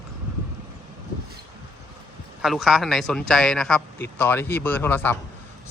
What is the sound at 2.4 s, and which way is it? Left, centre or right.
A man's voice, centre.